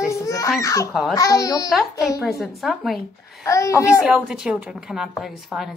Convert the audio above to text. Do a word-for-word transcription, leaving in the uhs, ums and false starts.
This is a thank you card for your birthday presents, aren't we? Obviously, older children can add those fine.